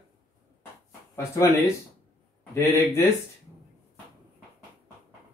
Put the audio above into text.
First one is there exist.